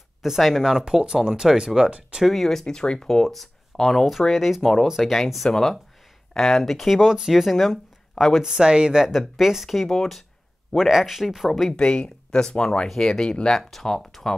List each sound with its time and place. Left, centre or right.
0.2 s speech: centre
1.0 s speech: centre
1.9 s speech: right
2.2 s speech: centre
2.6 s speech: centre
4.6 s speech: centre
4.8 s speech: centre
5.1 s speech: centre
7.0 s speech: centre
8.5 s speech: right
9.4 s speech: centre
10.8 s speech: centre
11.7 s speech: left